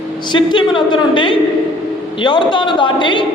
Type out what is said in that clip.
షిత్తీము నది నుండి యొర్దాను దాటి.